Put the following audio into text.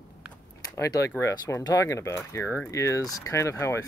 I digress. What I'm talking about here is kind of how I